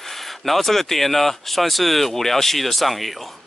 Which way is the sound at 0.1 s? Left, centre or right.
Centre.